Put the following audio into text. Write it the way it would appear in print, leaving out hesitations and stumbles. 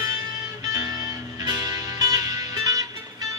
(no speech)